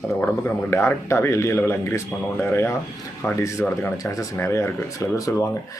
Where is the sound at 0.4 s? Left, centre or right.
Left.